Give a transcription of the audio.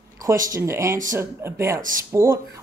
Question to answer about sport.